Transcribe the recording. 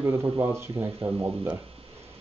Go to the Port Wells, you can actually have a model there.